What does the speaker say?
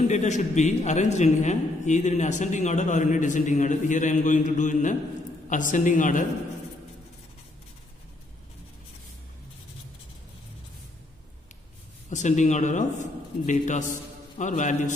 Data should be arranged in either in ascending order or in a descending order. Here I am going to do in the ascending order. Ascending order of data or values.